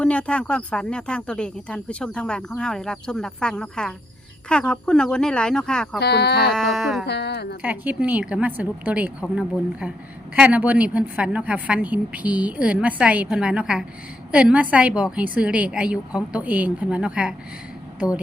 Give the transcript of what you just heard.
แนวทางความฝันแนวทางตัวเลขให้ท่านผู้ชมทางบ้านของเฮาได้รับชมรับฟังเนาะค่ะ ค่ะขอบคุณนะบนในหลายเนาะค่ะ ขอบคุณค่ะ ขอบคุณค่ะ ค่ะคลิปนี้ก็มาสรุปตัวเลขของนบนค่ะ ค่ะนบนนี่เพิ่นฝันเนาะค่ะฝันเห็นผีเอิ่นมาใส่เพิ่นว่าเนาะค่ะ เอิ่นมาใส่บอกให้ซื้อเลขอายุของตัวเองเพิ่นว่าเนาะค่ะ ตัว